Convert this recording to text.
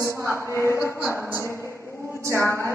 આપણે લખવાનું છે કે ઉર્જા.